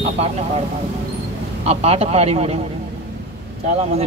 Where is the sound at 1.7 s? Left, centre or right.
Right.